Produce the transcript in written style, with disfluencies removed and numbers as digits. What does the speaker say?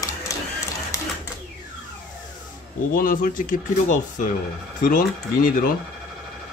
5번은 솔직히 필요가 없어요. 드론? 미니 드론?